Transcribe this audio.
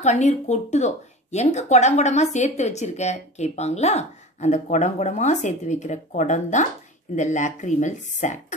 கண்ணீர் கொட்டுதோ, எங்க குடங்குடமா சேர்த்து வச்சிருக்க கேட்பாங்களா? அந்த குடங்குடமா சேர்த்து வைக்கிற குடம் தான் இந்த லாக்ரிமல் சாக்.